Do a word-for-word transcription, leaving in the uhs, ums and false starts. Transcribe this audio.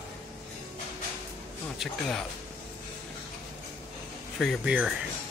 Oh, check that out. For your beer.